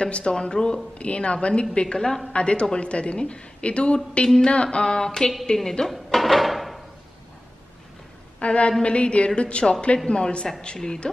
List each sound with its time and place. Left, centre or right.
0.0 s a woman's voice: left
2.0 s speech: centre
2.3 s a woman's voice: left; by 5.9 s centre
5.9 s a sound: centre
8.4 s a woman's voice: left